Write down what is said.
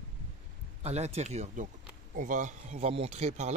À l'intérieur, donc on va montrer par là.